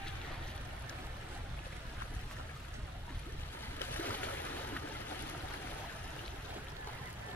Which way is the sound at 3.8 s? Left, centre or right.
Centre.